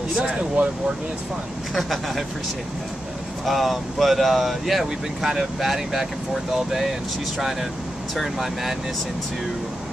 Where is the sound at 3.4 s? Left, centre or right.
Centre.